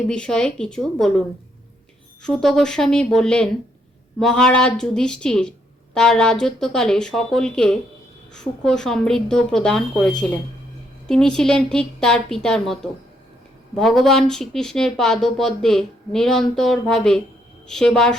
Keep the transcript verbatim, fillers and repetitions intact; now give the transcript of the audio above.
বিষয়ে কিছু বলুন। সূত গোস্বামী বললেন, মহারাজ যুধিষ্ঠির তার রাজত্বকালে সকলকে সুখ সমৃদ্ধ প্রদান করেছিলেন। তিনি ছিলেন ঠিক তার পিতার মতো। ভগবান শ্রীকৃষ্ণের পাদপদ্মে নিরন্তরভাবে সেবা।